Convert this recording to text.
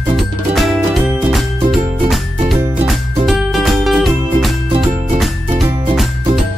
(no speech)